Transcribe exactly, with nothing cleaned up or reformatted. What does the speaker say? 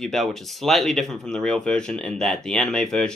Bell, which is slightly different from the real version in that the anime version